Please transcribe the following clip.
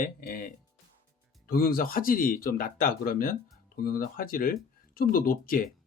동영상 화질이 좀 낮다 그러면 동영상 화질을 좀 더 높게.